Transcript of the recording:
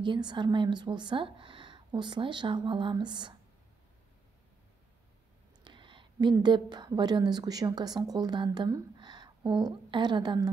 Сарымайымыз болса, осылай жағып аламыз. Мен деп вареный сгущенкасын қолдандым. Ол әр адамның.